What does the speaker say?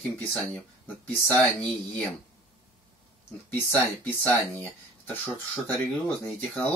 Каким писанием? Над писанием. Над писание, писание. Это что-то религиозное и технологии.